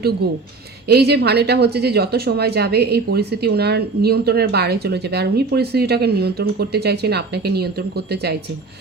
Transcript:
To go. এই যে মানেটা হচ্ছে যে যত সময় যাবে এই পরিস্থিতি ওনার নিয়ন্ত্রণের বাইরে চলে যাবে, আর উনি পরিস্থিতিটাকে নিয়ন্ত্রণ করতে চাইছেন, আপনাকে নিয়ন্ত্রণ করতে চাইছেন।